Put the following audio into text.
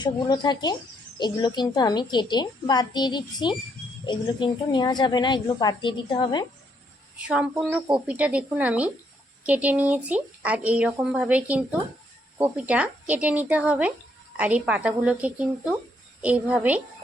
অংশগুলো থাকে এগুলো কিন্তু আমি কেটে বাদ দিয়ে দিচ্ছি। এগুলো কিন্তু নেওয়া যাবে না, এগুলো বাদ দিয়ে দিতে হবে। সম্পূর্ণ কপিটা দেখুন আমি কেটে নিয়েছি। আর এই রকমভাবে কিন্তু কপিটা কেটে নিতে হবে। আর এই পাতাগুলোকে কিন্তু এইভাবে।